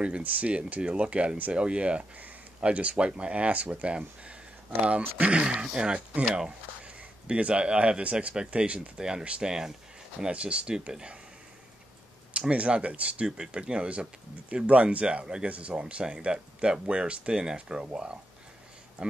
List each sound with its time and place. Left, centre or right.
0.2 s speech: right
8.9 s speech: right
10.3 s speech: right
12.4 s speech: right
19.0 s speech: right